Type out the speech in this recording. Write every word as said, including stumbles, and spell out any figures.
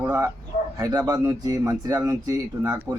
కూడా హైదరాబాద్ నుంచి, మంచిర్యాల నుంచి ఇటు నాగ్పూర్.